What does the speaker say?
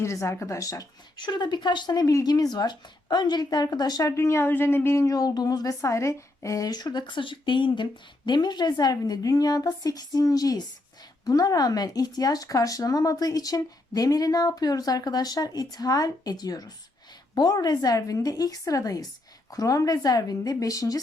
Arkadaşlar. Şurada birkaç tane bilgimiz var. Öncelikle arkadaşlar dünya üzerinde birinci olduğumuz vesaire şurada kısacık değindim. Demir rezervinde dünyada 8.yiz. Buna rağmen ihtiyaç karşılanamadığı için demiri ne yapıyoruz arkadaşlar? İthal ediyoruz. Bor rezervinde ilk sıradayız. Krom rezervinde 5.